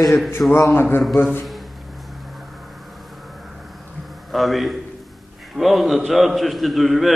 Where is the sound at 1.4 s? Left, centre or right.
Centre.